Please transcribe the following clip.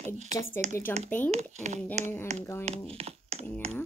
I just did the jumping, and then I'm going now.